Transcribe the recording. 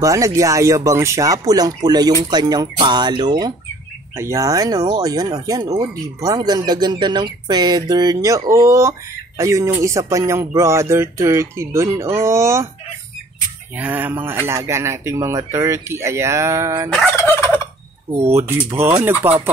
Ba, nagyayabang siya, pulang-pula yung kanyang palong. Ayan, oh, ayan, ayan, oh, di ba? Ang ganda-ganda ng feather niya, oh. Ayun yung isa pa niyang brother turkey dun, oh. Ayan, mga alaga nating mga turkey, ayan. Oh, di ba?